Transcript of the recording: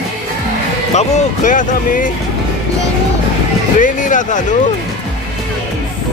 बाबू खंय आसा आमी? ट्रेनीन आसा न्हू.